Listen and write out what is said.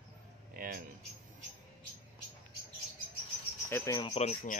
Ayan. Ito yung front niya.